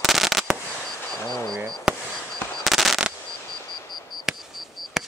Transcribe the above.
Muy bien.